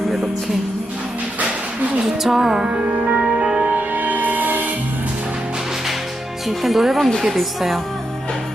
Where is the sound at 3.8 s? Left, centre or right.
Right.